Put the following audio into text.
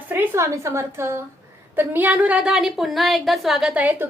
श्री स्वामी समर्थ. तर मी अनुराधा आणि पुन्हा एकदा स्वागत आहे.